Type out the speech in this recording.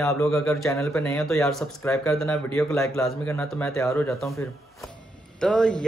आप लोग अगर चैनल पर नए हो तो यार सब्सक्राइब कर देना, वीडियो को लाइक लाजमी करना। तो मैं तैयार हो जाता हूँ फिर। तो।